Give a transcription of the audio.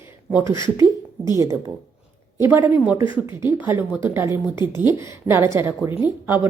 মটরশুঁটি দিয়ে দেবো। এবার আমি মটরশুঁটিটি ভালো মতো ডালের মধ্যে দিয়ে নাড়াচাড়া করে নিয়ে আবার।